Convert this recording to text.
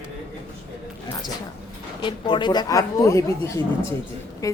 আচ্ছা, এরপরে দেখাবো হেভি দেখিয়ে দিচ্ছি, এই যে।